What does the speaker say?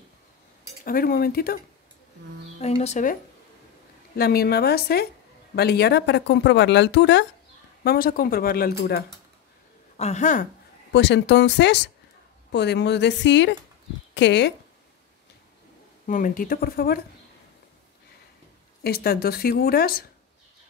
A ver, un momentito. Ahí no se ve. La misma base. Vale, y ahora para comprobar la altura, vamos a comprobar la altura. Ajá, pues entonces podemos decir que... Un momentito, por favor. Estas dos figuras.